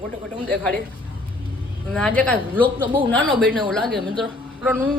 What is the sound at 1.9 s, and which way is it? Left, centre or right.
A woman's voice, centre.